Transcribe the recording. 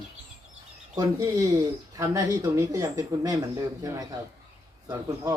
คนที่ทำหน้าที่ตรงนี้ก็ยังเป็นคุณแม่เหมือนเดิมใช่ไหมครับ ส่วนคุณพ่อ